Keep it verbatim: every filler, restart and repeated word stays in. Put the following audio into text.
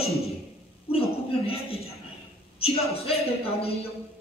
무엇인지 우리가 구별해야 되잖아요. 지각을 써야 될 거 아니에요?